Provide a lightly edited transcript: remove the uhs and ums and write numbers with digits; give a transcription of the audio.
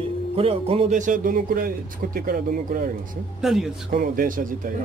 これはこの電車どのくらい作ってからどのくらいあります？何がですか？この電車自体が。